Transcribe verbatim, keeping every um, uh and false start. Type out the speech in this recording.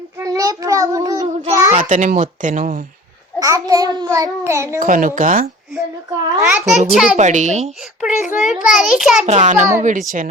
ప్రభుదూత అతని మొత్తెను. అతని మొత్తెను. కనుక పురుగులు పడి పురుగులు పడి ప్రాణము విడిచెను.